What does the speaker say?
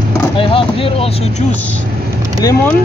I have here also juice, lemon.